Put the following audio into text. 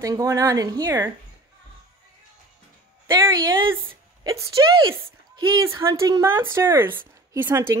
Thing going on in here. There he is. It's Jace. He's hunting monsters. He's hunting